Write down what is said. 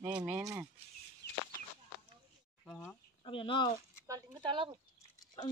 Ne, mene. Abi no. Balting kwtal abo.